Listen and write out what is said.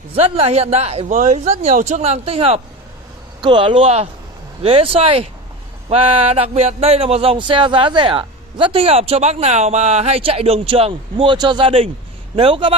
Rất là hiện đại với rất nhiều chức năng tích hợp, cửa lùa, ghế xoay. Và đặc biệt đây là một dòng xe giá rẻ, rất thích hợp cho bác nào mà hay chạy đường trường, mua cho gia đình. Nếu các bác